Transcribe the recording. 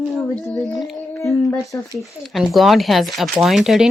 With members of it. And God has appointed.